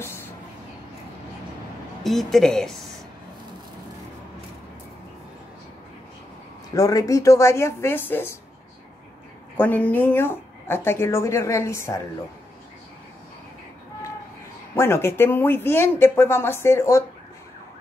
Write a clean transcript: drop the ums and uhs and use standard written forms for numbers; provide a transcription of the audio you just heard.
Y 3. Lo repito varias veces con el niño hasta que logre realizarlo. Bueno, que estén muy bien. Después vamos a hacer otro.